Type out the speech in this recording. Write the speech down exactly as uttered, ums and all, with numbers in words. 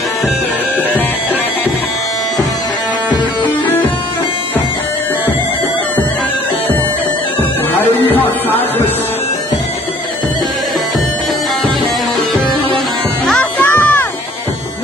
Hayırlı saat.